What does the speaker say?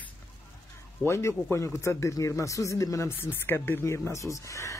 Wande kukwanya kutsa dernière masuzi, de mana msimsika dernière masuzi.